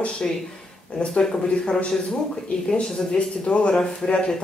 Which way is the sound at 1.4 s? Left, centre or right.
Left.